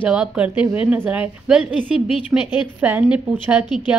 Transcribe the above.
जवाब करते हुए नजर आए। वेल, इसी बीच में एक फैन ने पूछा कि क्या